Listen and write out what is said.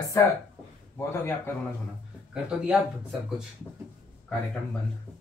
Sir बहुत हो गया आपका रोना धोना, कर तो दिया अब सब कुछ, कार्यक्रम बंद।